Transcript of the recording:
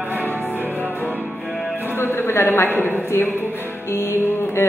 Estou a trabalhar a máquina do tempo e